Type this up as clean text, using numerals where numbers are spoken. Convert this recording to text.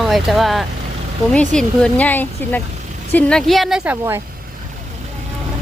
เอ้ยแต่ว่าบ่มีสิ้นพื้นใหญ่สิ้นนักเรียนได้สะบวย.